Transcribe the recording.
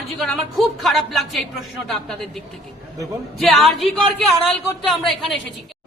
আরজিকর, আমার খুব খারাপ লাগছে এই প্রশ্নটা আপনাদের দিক থেকে, যে আরজিকরকে আড়াল করতে আমরা এখানে এসেছি।